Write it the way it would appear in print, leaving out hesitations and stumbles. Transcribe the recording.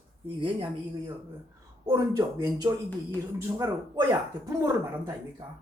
이 왜냐하면 이거 오른쪽 왼쪽 이게 이 엄지손가락 오야 부모를 말한다 아닙니까?